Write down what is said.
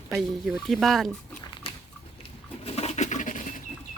ไปอยู่ที่บ้าน